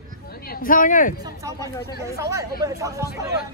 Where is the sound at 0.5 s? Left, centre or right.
Left.